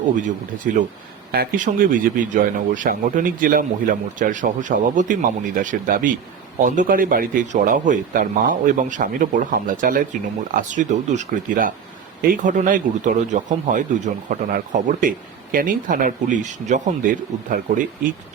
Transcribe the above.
অভিযোগ উঠেছিল। একই সঙ্গে বিজেপির জয়নগর সাংগঠনিক জেলা মহিলা মোর্চার সহ সভাপতি মামুনি দাসের দাবি, অন্ধকারে বাড়িতে চড়াও হয়ে তার মা এবং স্বামীর ওপর হামলা চালায় তৃণমূল আশ্রিত দুষ্কৃতীরা। এই ঘটনায় গুরুতর জখম হয় দুজন। ঘটনার খবর পেয়ে ক্যানিং থানার পুলিশ জখমদের উদ্ধার করে।